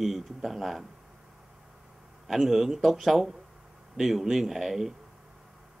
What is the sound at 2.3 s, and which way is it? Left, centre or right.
Speech, centre.